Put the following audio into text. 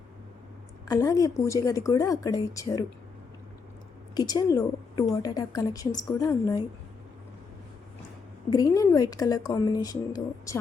అలాగే పూజ గది కూడా అక్కడ ఇచ్చారు. కిచెన్లో 2 water tap connections కూడా ఉన్నాయి. Green and white colour కాంబినేషన్తో.